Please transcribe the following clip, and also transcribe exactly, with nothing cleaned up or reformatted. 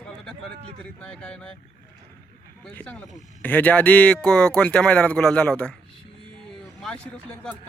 ढकला ढकली करीत नाही, काय नाही, बैल चांगला पळतो. ह्याच्या आधी को कोणत्या मैदानात गुलाल झाला होता? शी माळशिरसला एक झालता.